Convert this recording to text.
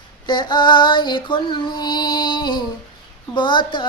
แต่อ้ายคนนี้บ่ต